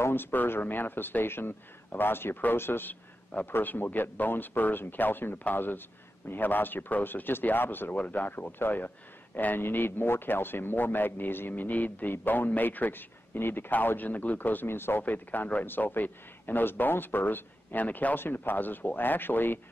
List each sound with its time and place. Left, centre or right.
0.0 s speech: left
7.9 s speech: left
15.0 s speech: left